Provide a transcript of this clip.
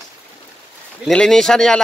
Nilinisan niya.